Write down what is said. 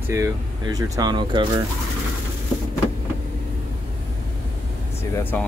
Too. There's your tonneau cover. See, that's all